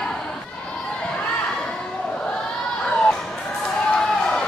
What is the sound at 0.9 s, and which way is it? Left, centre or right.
Crowd, centre.